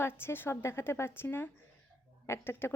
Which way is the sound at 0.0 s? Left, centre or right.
Left.